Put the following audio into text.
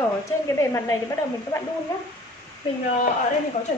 Ở trên cái bề mặt này thì bắt đầu mình các bạn đun nhé. Mình ở đây mình có chuẩn.